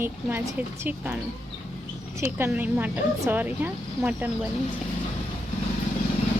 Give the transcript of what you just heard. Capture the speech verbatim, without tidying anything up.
એકમાં છે chicken, chicken નહીં, મટન, સોરી, હા, મટન બની છે.